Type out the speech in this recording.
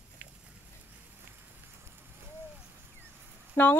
น้อง